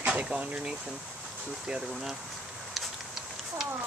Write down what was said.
They go underneath and goof the other one up.